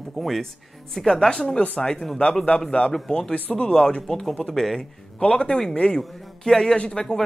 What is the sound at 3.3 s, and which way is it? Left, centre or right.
Speech, left.